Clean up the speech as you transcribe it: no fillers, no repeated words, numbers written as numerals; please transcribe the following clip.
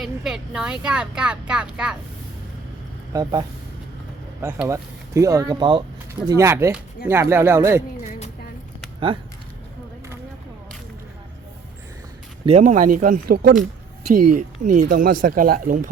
เป็นเป็ดน้อยกาบกาบกาบกาบ ไปไป ไปเข้าวัดถือเอากระเป๋ามันสิญาติเด้ญาติแล้วแล้วเลย นี่นะอาจารย์ ฮะ ผมไปทำหน้าพอคุณอยู่วัด เดี๋ยวมาใหม่นี่ก่อนทุกคนที่นี่ต้องมาสักการะหลวงพ่อ